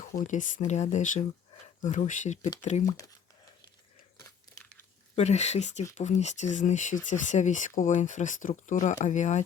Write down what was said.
Ходять снаряди, гроші, підтримки. Рашистів повністю знищується вся військова інфраструктура, авіація.